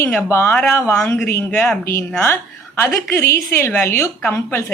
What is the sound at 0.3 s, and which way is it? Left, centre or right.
Speech, left.